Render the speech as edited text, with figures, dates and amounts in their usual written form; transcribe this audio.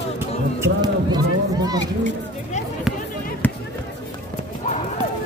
Entrada, por favor, San Martín.